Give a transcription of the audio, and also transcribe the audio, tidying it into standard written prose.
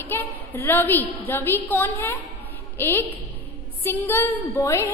ठीक है। रवि, रवि कौन है? एक सिंगल बॉय।